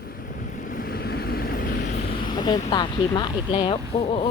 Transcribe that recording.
มาเดินตากหิมะอีกแล้ว โอ้โอ้โอ้